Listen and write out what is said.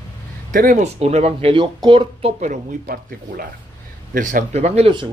Tenemos un evangelio corto pero muy particular del Santo Evangelio según